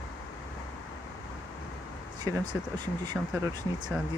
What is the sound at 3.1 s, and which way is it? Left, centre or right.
Speech, centre.